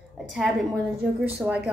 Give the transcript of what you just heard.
A tad bit more than Joker, so I got.